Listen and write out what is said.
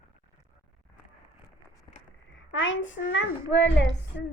Aynısından böylesi.